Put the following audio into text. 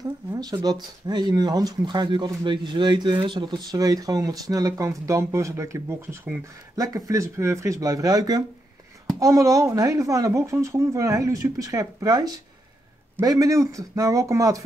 Zodat in een handschoen ga je natuurlijk altijd een beetje zweten, zodat het zweet gewoon wat sneller kan verdampen, zodat je bokshandschoen lekker fris blijft ruiken. Al met al een hele fijne bokshandschoen voor een hele super scherpe prijs. Ben je benieuwd naar welke maat?